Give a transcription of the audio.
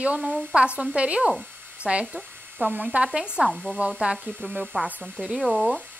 Ou no passo anterior, certo? Então, muita atenção. Vou voltar aqui pro meu passo anterior.